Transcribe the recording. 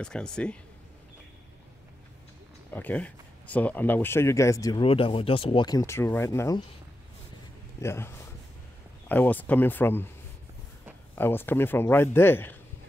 Can see. Okay, so and I will show you guys the road I was just walking through right now. Yeah, I was coming from right there.